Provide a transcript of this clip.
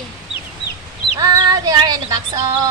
Ah, they are in the box.